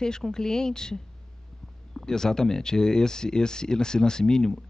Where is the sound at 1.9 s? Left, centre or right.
Centre.